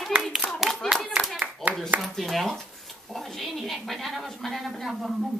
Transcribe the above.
Oh, there's something else?